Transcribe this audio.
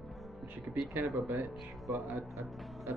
And she could be kind of a bitch, but I